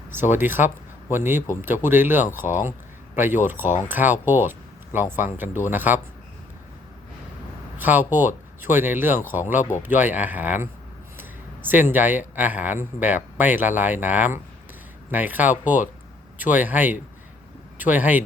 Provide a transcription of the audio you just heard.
สวัสดีครับ วันนี้ผมจะพูดในเรื่องของประโยชน์ของข้าวโพด ลองฟังกันดูนะครับ ข้าวโพดช่วยในเรื่องของระบบย่อยอาหาร เส้นใยอาหารแบบไม่ละลายน้ำในข้าวโพดช่วยให้